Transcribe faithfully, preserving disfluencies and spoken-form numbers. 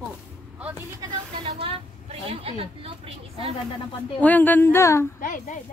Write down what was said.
Oh, bili ka daw dalawa. Free ang tatlo, free ang isa. Ang ganda ng panty. Uy, ang ganda. Dai, dai, dai.